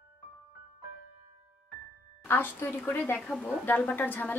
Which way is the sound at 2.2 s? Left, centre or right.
Left.